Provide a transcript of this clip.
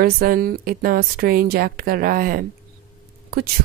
Person इतना strange act कर रहा है, कुछ।